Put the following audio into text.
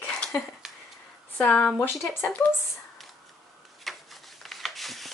Some washi tape samples.